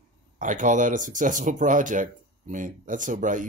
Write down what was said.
I call that a successful project. I mean, that's so bright.